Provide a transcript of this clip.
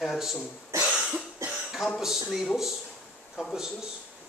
Had some compass needles, compasses.